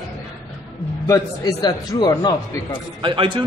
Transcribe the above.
But is that true or not? Because I do.